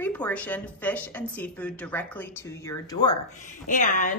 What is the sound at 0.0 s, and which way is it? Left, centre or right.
Speech, centre.